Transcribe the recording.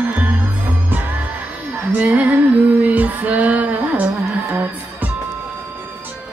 When grace.